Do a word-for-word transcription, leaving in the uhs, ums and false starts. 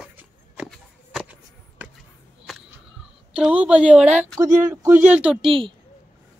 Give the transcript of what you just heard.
திரௌபதியோட குதியல் குளியல் தொட்டி.